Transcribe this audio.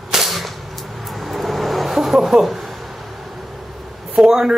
400.